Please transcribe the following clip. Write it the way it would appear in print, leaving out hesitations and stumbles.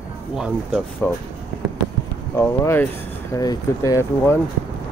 Wonderful. All right. Hey, good day, everyone.